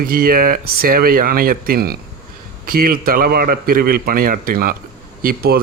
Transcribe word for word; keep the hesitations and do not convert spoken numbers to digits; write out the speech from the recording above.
குறுகிய சேவை ஆணையத்தின் கீழ் தளவாடப் பிரிவில் பணியாற்றினார். இப்போது.